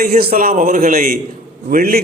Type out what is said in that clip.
அலைஹிஸ்ஸலாம் அவர்களை வெள்ளி.